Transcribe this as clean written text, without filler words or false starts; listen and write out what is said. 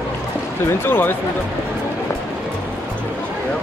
저 왼쪽으로 가겠습니다.